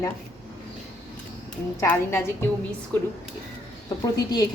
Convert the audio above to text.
না, চাই না যে কেউ মিস করুক। তো প্রতিটি।